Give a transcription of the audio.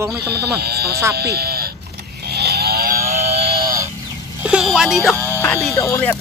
Nih teman-teman, sama sapi. Wadidaw, wadidaw, lihat.